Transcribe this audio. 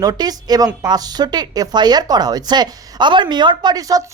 Notice এবং 500টি FIR করা হয়েছে। আবার মেয়র পরিষদ।